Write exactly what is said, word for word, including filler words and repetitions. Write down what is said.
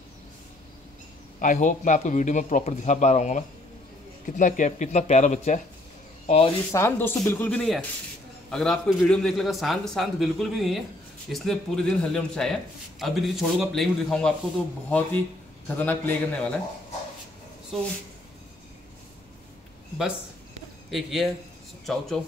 I hope मैं आपको video में प्रॉपर दिखा पा रहा हूँ मैं कितना कैप कितना प्यारा बच्चा है। और ये शांत दोस्तों बिल्कुल भी नहीं है। अगर आपको वीडियो में देख लगा शांत शांत बिल्कुल भी नहीं है। इसने पूरे दिन हल्ले मचाए हैं। अभी नीचे छोड़ूंगा, प्लेइंग दिखाऊंगा आपको, तो बहुत ही खतरनाक प्ले करने वाला है। सो, बस एक ये है, चाउ चाउ।